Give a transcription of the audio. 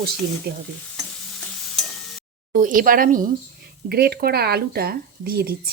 কষিয়ে নিতে হবে। তো এবার আমি গ্রেট করা আলুটা দিয়ে দিচ্ছি।